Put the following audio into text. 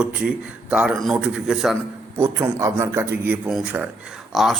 করছি তার নোটিফিকেশান প্রথম আপনার কাছে গিয়ে পৌঁছায়। আর।